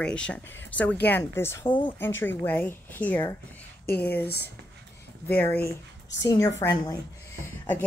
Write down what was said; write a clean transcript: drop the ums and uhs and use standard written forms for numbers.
So again, this whole entryway here is very senior friendly. Again,